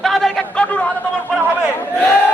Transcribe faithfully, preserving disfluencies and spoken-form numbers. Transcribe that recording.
তাদেরকে কঠোর হাতে দমন করা হবে।